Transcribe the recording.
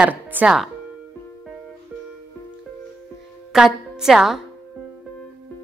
ചർച്ച, കച്ച.